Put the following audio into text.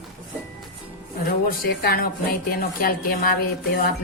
રવો શેકાણો કે નહીં તેનો ખ્યાલ કેમ આવે તે.